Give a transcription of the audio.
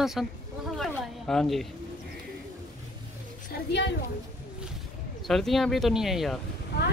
सन। हाँ जी, सर्दियाँ भी तो नहीं है यार।